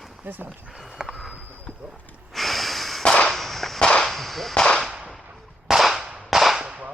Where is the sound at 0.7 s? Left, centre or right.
Centre.